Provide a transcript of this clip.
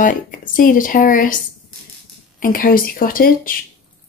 Like Cedar Terrace and Cozy Cottage.